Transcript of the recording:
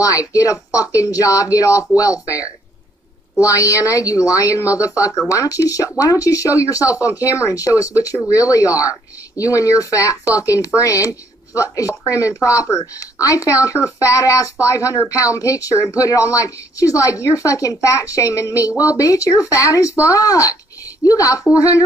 Life. Get a fucking job. Get off welfare. Liana, you lying motherfucker. Why don't you show yourself on camera and show us what you really are? You and your fat fucking friend, prim and proper. I found her fat ass 500-pound picture and put it online. She's like, you're fucking fat shaming me. Well, bitch, you're fat as fuck. You got 400.